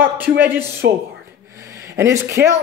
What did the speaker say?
Two-edged sword, and his countenance.